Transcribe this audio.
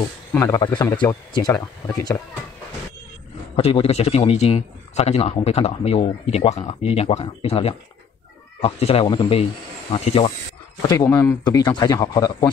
慢慢的把这个上面的胶剪下来啊，把它卷下来。好，这一波这个显示屏我们已经擦干净了啊，我们可以看到啊，没有一点刮痕啊，没有一点刮痕啊，非常的亮。好，接下来我们准备啊贴胶啊。好，这一波我们准备一张裁剪好的光。